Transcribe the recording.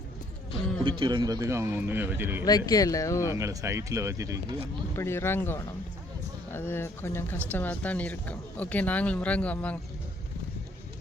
பிடிச்சி இறங்குறதுக்கு அவங்க ஒன்றுமே வச்சிருக்கல. வைக்கல. ஓ. நாங்கள் சைட்டில் வச்சிருக்கு. இப்படி இறங்கணும். அது கொஞ்சம் கஷ்டமாக தான் இருக்கும். ஓகே, நாங்களும் இறங்குவோம் வாங்க.